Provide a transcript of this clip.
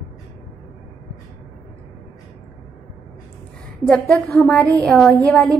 जब तक हमारी ये वाली